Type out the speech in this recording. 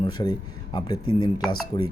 অনুসারে আপনি 3 দিন ক্লাস করে।